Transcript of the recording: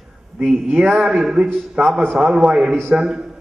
The year in which Thomas Alva Edison